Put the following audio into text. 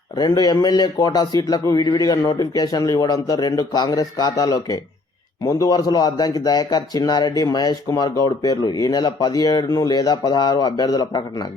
రెండు MLA quota సీట్లకు విడివిడిగా నోటిఫికేషన్లు ఇవ్వడంతో రెండు కాంగ్రెస్ ఖాతాలోకే. ముందు వరుసలో అద్దంకి దయాకర్, చిన్నారెడ్డి, మహేష్ కుమార్ గౌడ్ పేర్లు. ఈ నెల 17 లేదా 16 అభ్యర్థుల ప్రకటన.